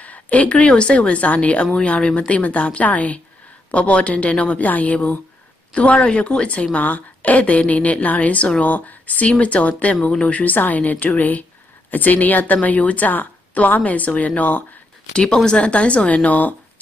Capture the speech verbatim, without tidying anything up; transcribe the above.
ဧကရီကိုစိတ်ဝင်စားနေအမူအရာတွေမသိမသာပြတယ်။ပေါ်ပေါ်တင်တင်တော့မပြရဲဘူး။သူကတော့ယခုအချိန်မှာဧည့်သည်အနေနဲ့လာရဲဆိုတော့စည်းမကျော်သင့်ဘူးလို့ယူဆရင်နဲ့တူတယ်။အချိန်တွေကသမားရိုးကျသွားမယ်ဆိုရင်တော့ဒီပုံစံအတိုင်းဆိုရင်တော့။